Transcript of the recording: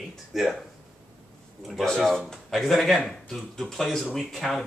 8? Yeah. I guess then again, do players of the week count?